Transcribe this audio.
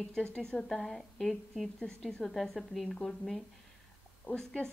Justice होता है, एक चीफ जस्टिस होता है सुप्रीम कोर्ट में, उसके।